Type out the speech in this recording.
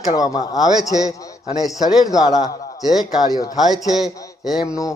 કરવામાં આવે છે અને શરીર દ્વારા જે કાર્યો થાય છે એમનું.